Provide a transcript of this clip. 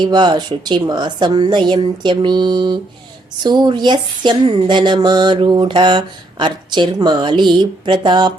शुचिमासं नयन्त्यमी। सूर्यस्यन्दनमारूढा अर्चिर्माली प्रताप।